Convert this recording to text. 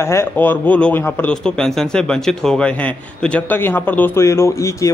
है और वो लोग यहाँ पर दोस्तों पेंशन से वंचित हो गए हैं। तो जब तक यहाँ पर दोस्तों ये लोग ई